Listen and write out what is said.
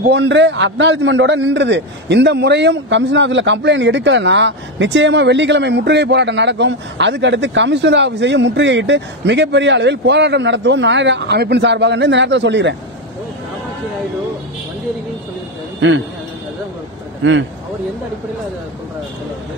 போன்று அக்னாலஜ்மெண்டோட நின்றுது. இந்த முறையும் கமிஷனர் ஆபீஸ்ல கம்ப்ளைண்ட் எடுக்கலன்னா நிச்சயமா வெள்ளிக்கிழமை முற்றுகை போராட்டம் நடக்கும். அதுக்கடுத்து கமிஷனர் ஆபீஸையும் முற்றுகையிட்டு மிகப்பெரிய அளவில் போராட்டம் நடத்துவோம் நாயர் அமைப்பின் சார்பாக இந்த நேரத்தில் சொல்லிக்கிறேன். அவர் எந்த அடிப்படையில் அதை சொல்றாரு?